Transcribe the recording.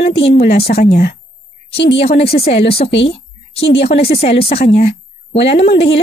Ng tingin mula sa kanya. Hindi ako nagseselos, okay? Hindi ako nagseselos sa kanya. Wala namang dahilan.